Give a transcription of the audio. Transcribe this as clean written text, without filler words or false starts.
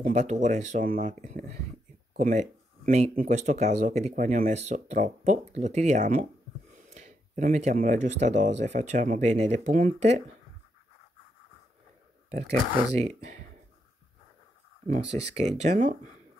Bombatura, insomma, come in questo caso che di qua ne ho messo troppo, lo tiriamo e lo mettiamo la giusta dose. Facciamo bene le punte perché così non si scheggiano.